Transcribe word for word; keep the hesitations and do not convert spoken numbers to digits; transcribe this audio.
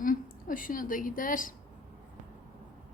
Hoşuna da gider.